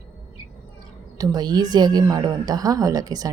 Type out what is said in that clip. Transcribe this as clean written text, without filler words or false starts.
ತುಂಬ ಈಸಿಯಾಗಿ ಮಾಡುವಂತಹ ಅವಲಕ್ಕಿ.